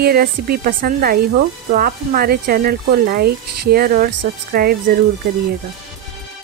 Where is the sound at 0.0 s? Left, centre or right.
Right.